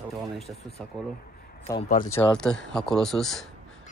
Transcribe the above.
Oamenii ăștia sus acolo sau în partea cealaltă, acolo sus.